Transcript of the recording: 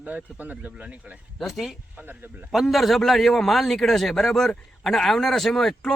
10 થી 15 જબલા નીકળે. 10થી 15 જબલા. 15 જબલા જેવા માલ નીકળે છે, બરાબર. અને આવનારા સમયમાં એટલો